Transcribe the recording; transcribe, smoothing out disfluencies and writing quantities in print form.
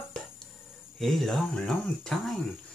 A long, long time.